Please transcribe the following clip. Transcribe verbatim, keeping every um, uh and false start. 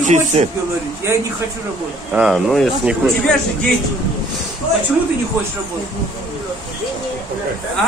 Хочешь говорить, я не хочу работать. А, ну если не хочешь. У тебя же дети. Почему ты не хочешь работать? А?